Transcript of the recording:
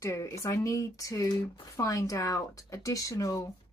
Do is I need to find out additional